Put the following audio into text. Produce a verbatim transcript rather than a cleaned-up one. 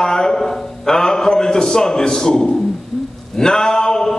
uh, coming to Sunday school. Mm-hmm. Now